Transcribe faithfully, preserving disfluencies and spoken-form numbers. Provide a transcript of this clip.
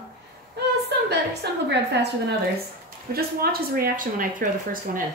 Uh, some better, some he'll grab faster than others. But just watch his reaction when I throw the first one in.